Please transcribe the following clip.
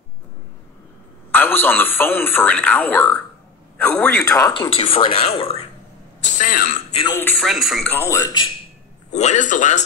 I was on the phone for an hour. Who were you talking to for an hour? Sam, an old friend from college. When is the last